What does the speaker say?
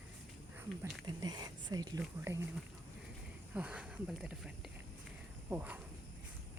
അമ്പലത്തിന്റെ സൈഡിലൂടെ ഇങ്ങനെ വന്നു. അമ്പലത്തിന്റെ ഫ്രണ്ട്. ഓ.